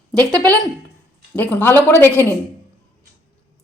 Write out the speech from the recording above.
দেখতে পেলেন? দেখুন, ভালো করে দেখে নিন।